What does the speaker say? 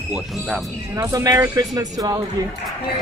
过圣诞。 And also Merry Christmas to all of you.